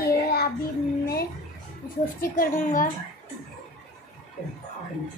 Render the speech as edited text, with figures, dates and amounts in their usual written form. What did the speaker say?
ये अभी मैं इसको स्टिक कर दूंगा।